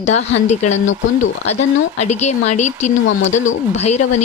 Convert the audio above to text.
ಹಂದಿಗಳನ್ನು ಕೊಂದು ಅದನ್ನು ಅಡಿಗೆ ಮಾಡಿ ತಿನ್ನುವ ಮೊದಲು ಭೈರವನಿಗೆ.